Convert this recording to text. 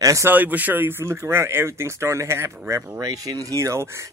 And slowly but surely, if you look around, everything's starting to happen. Reparations, you know,